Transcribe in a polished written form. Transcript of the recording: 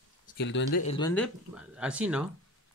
Es que el duende, así, ¿no?